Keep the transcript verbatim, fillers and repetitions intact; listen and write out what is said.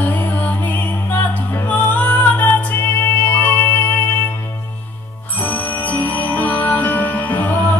はみんな友達。始まる。